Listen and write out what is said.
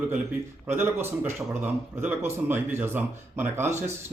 కలిపి ప్రజల కోసం కష్టపడదాం, ప్రజల కోసం ఇది చేద్దాం. మన కాన్స్టిట్యూన్సీ.